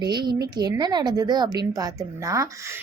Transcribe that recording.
இன்னைக்கு என்ன நடந்தது அப்படின்னு பார்த்தோம்னா,